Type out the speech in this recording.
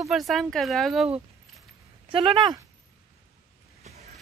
परेशान कर रहा होगा वो। चलो ना।